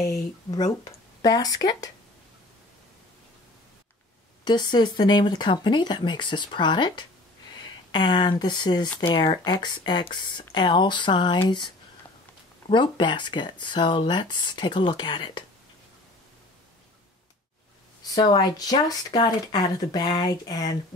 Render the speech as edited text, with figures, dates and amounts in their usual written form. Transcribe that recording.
A rope basket. This is the name of the company that makes this product, and this is their XXL size rope basket. So let's take a look at it. So I just got it out of the bag, and